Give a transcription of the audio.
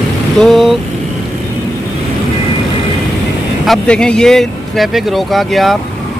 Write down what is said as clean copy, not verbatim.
तो अब देखें ये ट्रैफिक रोका गया।